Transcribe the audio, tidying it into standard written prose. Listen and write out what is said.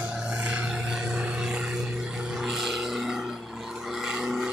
(no speech)